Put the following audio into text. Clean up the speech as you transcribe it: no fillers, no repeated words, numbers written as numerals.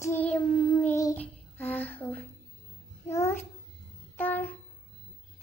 Kimi.